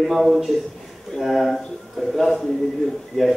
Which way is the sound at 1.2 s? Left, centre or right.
Centre.